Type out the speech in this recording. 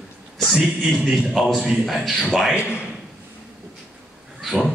Sehe ich nicht aus wie ein Schwein? Schon.